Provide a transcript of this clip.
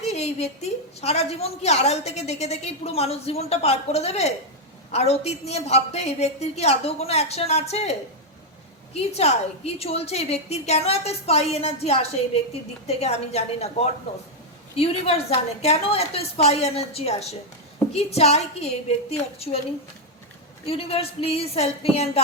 এই ব্যক্তি সারা জীবন কি আড়াল থেকে দেখে দেখেই পুরো মানুষ জীবনটা পার করে দেবে আর অতীত নিয়ে ভাববে? এই ব্যক্তির কি আদৌ কোনো অ্যাকশন আছে? কি চায়, কি চলছে এই ব্যক্তির? কেন এত স্পাই এনার্জি আসে এই ব্যক্তির দিক থেকে আমি জানি না। গড নোস, ইউনিভার্স জানে কেন এত স্পাই এনার্জি আসে। কি চায় কি এই ব্যক্তি actually? Universe, please help me and.